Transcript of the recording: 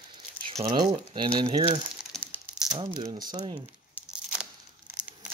I know it. And in here, I'm doing the same.